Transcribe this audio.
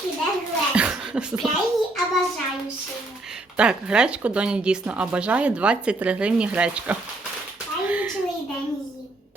Іде гречка. Я її обожаю сильно. Так, гречку доня дійсно обожає, 23 гривні гречка. Я її цілий день їм.